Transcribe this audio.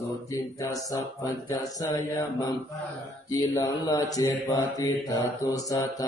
Sottiñca sabbañca jayamaṅgalaṃ ciraṃ rajje patiṭṭhātu sadā